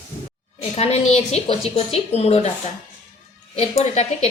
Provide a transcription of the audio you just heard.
এখানে নিয়েছি কচি কচি কুমড়ো ডাঁটা। এরপর এটাকে